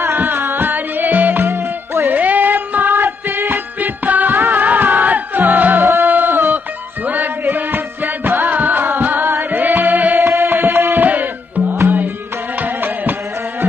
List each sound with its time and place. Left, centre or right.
0.0 s music: right
11.7 s music: right
12.5 s music: right